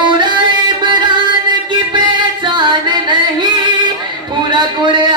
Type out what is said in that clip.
पूरा इमरान की पहचान नहीं, पूरा।